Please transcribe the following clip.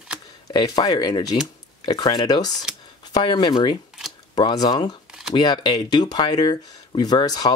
A Fire Energy, a Cranidos, Fire Memory, Bronzong. We have a Dewpider Reverse Holo.